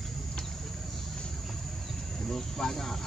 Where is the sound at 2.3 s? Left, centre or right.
Centre.